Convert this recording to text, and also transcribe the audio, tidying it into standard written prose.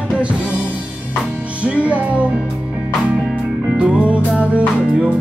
的手需要多大的勇？